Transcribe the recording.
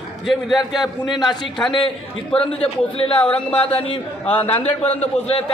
जे विद्यार्थी आहे पुणे, नाशिक, ठाणे इथपर्यंत जे पोहोचलेले आहे, औरंगाबाद आणि नांदेडपर्यंत पोहोचले.